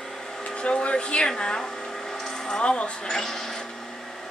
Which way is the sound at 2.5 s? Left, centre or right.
Left.